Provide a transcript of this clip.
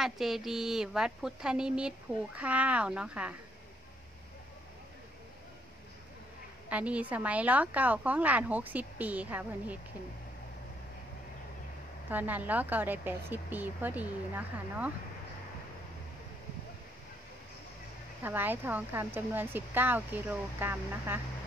เจดีย์วัดพุทธนิมิตภูค่าวเนาะค่ะ อันนี้สมัย ร.9 ของราช 60 ปีค่ะ เพิ่นเฮ็ดขึ้น ตอนนั้น ร.9 ได้ 80 ปีพอดีเนาะค่ะเนาะ ถวายทองคำจำนวน 19 กิโลกรัมนะคะ